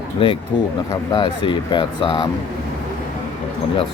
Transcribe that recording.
เลขทูบนะครับได้ 483ขออนุญาต